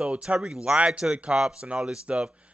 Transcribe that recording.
So Tariq lied to the cops and all this stuff.